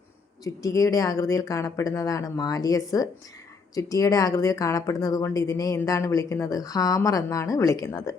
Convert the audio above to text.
ചുറ്റികയുടെ ആകൃതിയിൽ കാണപ്പെടുന്നതാണ് മാലിയസ്. ചുറ്റികയുടെ ആകൃതിയിൽ കാണപ്പെടുന്നത് കൊണ്ട് ഇതിനെ എന്താണ് വിളിക്കുന്നത്? ഹാമർ എന്നാണ് വിളിക്കുന്നത്.